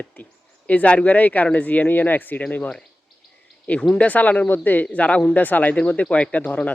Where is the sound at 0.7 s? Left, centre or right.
Left.